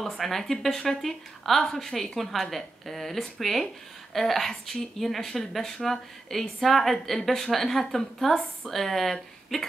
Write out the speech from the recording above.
عنايتي ببشرتي، آخر شيء يكون هذا السبراي. أحس شيء ينعش البشرة، يساعد البشرة انها تمتص.